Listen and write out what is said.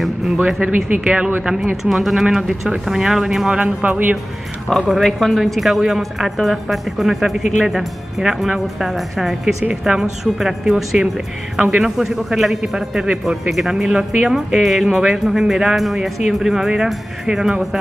Voy a hacer bici, que es algo que también he hecho un montón de menos. De hecho, esta mañana lo veníamos hablando Pau y yo. ¿Os acordáis cuando en Chicago íbamos a todas partes con nuestras bicicletas? Era una gozada, o sea, es que sí, estábamos súper activos siempre. Aunque no fuese coger la bici para hacer deporte, que también lo hacíamos, el movernos en verano y así en primavera era una gozada.